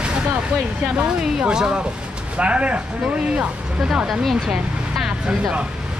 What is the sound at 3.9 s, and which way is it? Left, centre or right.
Speech, centre.